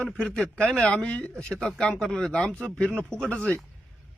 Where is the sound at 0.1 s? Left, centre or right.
Centre.